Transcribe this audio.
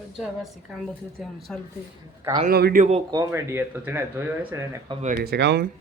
જો વાસી કામ બધું ત્યાં ચાલુ થઈ ગયું. કાલનો વિડીયો બહુ કોમેડી હતો, જેને જોયો હશે ને એને ખબર હશે. કામ.